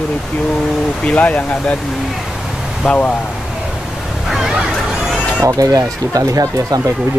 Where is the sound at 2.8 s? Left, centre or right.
Left.